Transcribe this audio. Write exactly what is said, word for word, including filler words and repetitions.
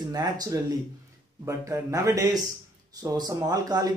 Naturally. But uh, nowadays, so some alcoholic.